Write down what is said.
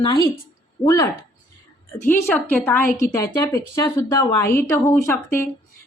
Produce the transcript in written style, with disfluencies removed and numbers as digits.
नाहीच, उलट ही शक्यता आहे की त्याच्यापेक्षासुद्धा वाईट होऊ शकते.